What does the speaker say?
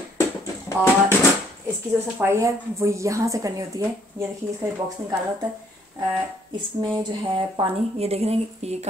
और इसकी जो सफाई है वो यहाँ से करनी होती है। ये देखिए, इसका बॉक्स निकालना होता है। इसमें जो है पानी, ये देख रहे हैं ये।